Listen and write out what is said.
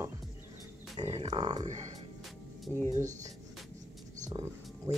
And used some.